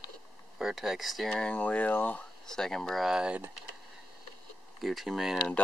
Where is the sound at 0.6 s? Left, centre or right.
Centre.